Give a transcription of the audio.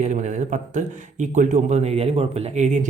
മതി. അതായത് 10 equal to 9 എന്ന് എഴുതിയാലും കുഴപ്പമില്ല. എഴുതിയതിന്.